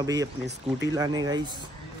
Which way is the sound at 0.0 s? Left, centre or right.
Centre.